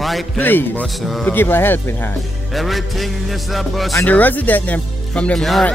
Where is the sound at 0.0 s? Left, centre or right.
Centre.